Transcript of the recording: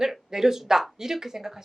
내려준다. 이렇게 생각하시면.